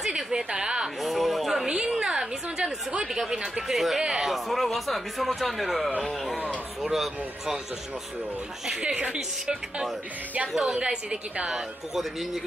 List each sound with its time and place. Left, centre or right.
0.0 s a sound: centre
0.5 s speech: centre
1.0 s speech: centre
2.0 s a woman's voice: centre
4.7 s speech: centre
8.8 s speech: right
10.8 s speech: right
11.4 s speech: centre